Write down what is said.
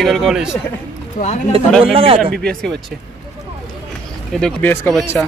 Medical college. MBBS के बच्चे, ये देखो BS का बच्चा।